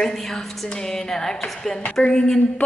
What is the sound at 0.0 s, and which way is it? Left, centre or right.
Speech, centre.